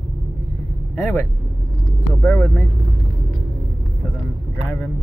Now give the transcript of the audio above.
Anyway, so bear with me, because I'm driving.